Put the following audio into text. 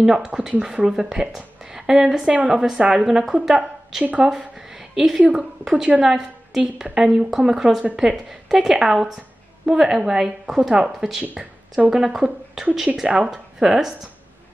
Not cutting through the pit. And then the same on the other side, we're going to cut that cheek off. If you put your knife deep and you come across the pit, take it out, move it away, cut out the cheek. So we're going to cut two cheeks out first.